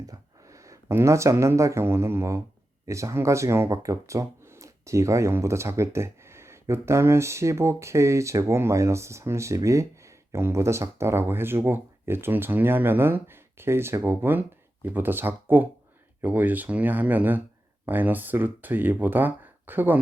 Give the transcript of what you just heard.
만나지 않는다 경우는 뭐 이제 한 가지 경우밖에 없죠. D가 0보다 작을 때. 요때 하면 15k 제곱 마이너스 30이 0보다 작다라고 해주고 얘 좀 정리하면은 k 제곱은 2보다 작고 요거 이제 정리하면은 마이너스 루트 2보다 크거나.